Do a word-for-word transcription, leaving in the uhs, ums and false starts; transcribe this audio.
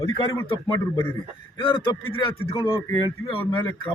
ಅಧಿಕಾರಿಗಳು ತಪ್ಪು ಮಾಡಿದ್ರು ಬರೀರಿ, ಏನಾದ್ರು ತಪ್ಪಿದ್ರೆ ಅದು ತಿದ್ಕೊಂಡು ಹೋಗೋಕೆ ಹೇಳ್ತೀವಿ. ಅವ್ರ ಮೇಲೆ ಕ್ರಮ.